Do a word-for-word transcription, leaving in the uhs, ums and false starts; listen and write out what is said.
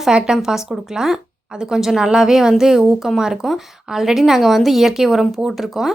ஃபேக்டம் ஃபாஸ் கொடுக்கலாம். அது கொஞ்சம் நல்லாவே வந்து ஊக்கமாக இருக்கும். ஆல்ரெடி நாங்கள் வந்து இயற்கை உரம் போட்டிருக்கோம்.